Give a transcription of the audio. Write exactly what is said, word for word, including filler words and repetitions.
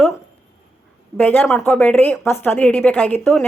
ಬೇಜಾರು ಮಾಡ್ಕೋಬೇಡ್ರಿ, ಫಸ್ಟ್ ಅದು ಹಿಡಿಬೇಕಾಗಿತ್ತು.